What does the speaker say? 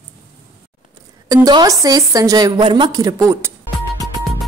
इंदौर से संजय वर्मा की रिपोर्ट।